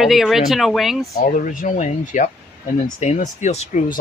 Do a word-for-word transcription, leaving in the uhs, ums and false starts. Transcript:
All the Are the trim, original wings? all the original wings, yep. And then stainless steel screws.